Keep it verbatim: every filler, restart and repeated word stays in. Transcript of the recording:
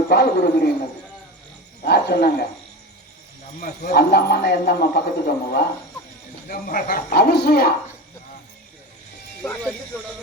பால் கொடுக்குறீங்க. யார் சொன்னாங்க? அந்த அம்மானா எந்த அம்மா? பக்கத்து அம்மாவா? அனுசுயா.